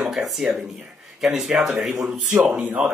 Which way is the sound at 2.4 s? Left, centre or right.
Right.